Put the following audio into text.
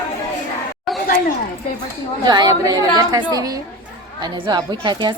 જો અહીંયા બધા હવે બેઠા છે અને જો આ ભૂખ્યા થયા.